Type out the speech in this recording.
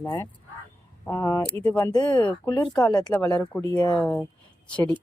இது வந்து குளிர்காலத்தில் வளரக்கூடிய செடி.